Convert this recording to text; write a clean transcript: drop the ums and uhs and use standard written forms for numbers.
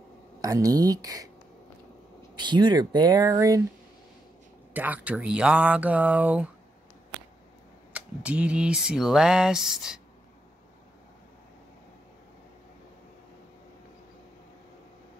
Anique, Pewter Baron, Dr. Iago, DD Celeste.